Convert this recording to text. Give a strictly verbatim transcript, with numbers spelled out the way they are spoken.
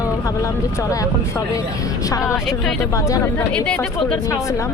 ভাবলাম যে চলো, এখন সবে সাড়ে দশটার মতো বাজার, আমরা ব্রেকফাস্ট করে নিয়েছিলাম।